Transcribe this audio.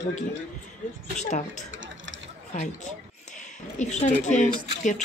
Drugi kształt fajki. I wszelkie.